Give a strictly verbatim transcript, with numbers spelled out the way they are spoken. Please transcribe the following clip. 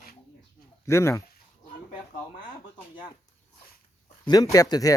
ลืมหยัง มีแป๊บเขามาบ่ต้องย่าน ลืมแป๊บแท้